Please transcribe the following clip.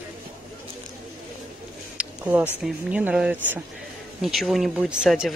Классные, мне нравится. Ничего не будет сзади.